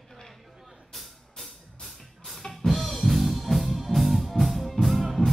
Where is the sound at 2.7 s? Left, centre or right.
Centre.